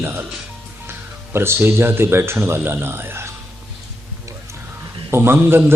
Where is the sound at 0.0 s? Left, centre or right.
Right.